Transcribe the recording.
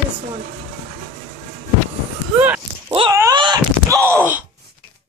This one. Oh!